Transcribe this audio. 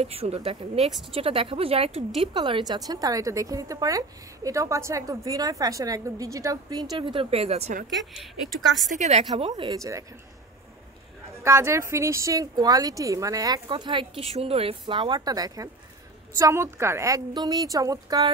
সুন্দর দেখেন। নেক্সট যেটা দেখাবো, যারা একটু ডিপ কালারে চাচ্ছেন তারা এটা দেখে নিতে পারেন। এটাও পাচ্ছেন একদম বিনয় ফ্যাশন, একদম ডিজিটাল প্রিন্টের ভিতরে পেয়ে যাচ্ছেন। ওকে, একটু কাছ থেকে দেখাবো। এই যে দেখেন কাজের ফিনিশিং কোয়ালিটি, মানে এক কথায় কি সুন্দর। এই ফ্লাওয়ারটা দেখেন, চমৎকার, একদমই চমৎকার।